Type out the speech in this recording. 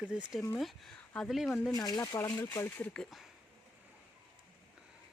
இருக்குது ஸ்டெம்மு. அதுலேயும் வந்து நல்லா பழங்கள் பழுத்திருக்கு.